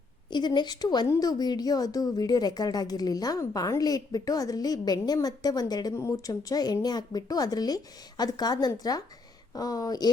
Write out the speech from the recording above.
ಇದು ನೆಕ್ಸ್ಟ್ ಒಂದು ವಿಡಿಯೋ, ಅದು ವಿಡಿಯೋ ರೆಕಾರ್ಡ್ ಆಗಿರಲಿಲ್ಲ. ಬಾಣಲಿ ಇಟ್ಬಿಟ್ಟು ಅದರಲ್ಲಿ ಬೆಣ್ಣೆ ಮತ್ತು ಒಂದೆರಡು ಮೂರು ಚಮಚ ಎಣ್ಣೆ ಹಾಕಿಬಿಟ್ಟು ಅದರಲ್ಲಿ ಅದು ಕಾದ ನಂತರ.